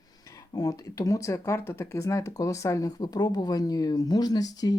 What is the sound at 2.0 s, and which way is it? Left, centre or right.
Speech, left.